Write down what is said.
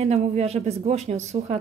Będę mówiła, że bezgłośnie odsłucha.